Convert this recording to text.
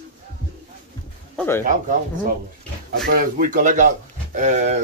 Okej. Kam, cały. A to jest mój kolega.